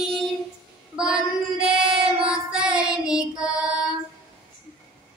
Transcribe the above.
ବନ୍ଦେ ମୋ ସୈନିକ।